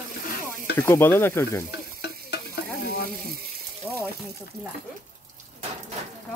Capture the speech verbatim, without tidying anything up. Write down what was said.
Ficou bom, né, Claudiane? Maravilha. Ótimo, seu Pilar.